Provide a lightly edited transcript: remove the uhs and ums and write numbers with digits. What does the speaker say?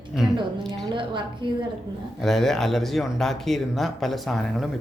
തോന്നുന്നു ഞങ്ങൾ വർക്ക് ചെയ്ത് നടത്തുന്ന. അതായത് അലർജി ഉണ്ടാക്കിയിരുന്ന പല സാധനങ്ങളും.